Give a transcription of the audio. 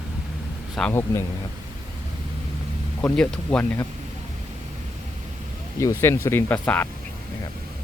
361นะครับ คนเยอะทุกวันนะครับ อยู่เส้นสุรินทร์ปราสาทนะครับ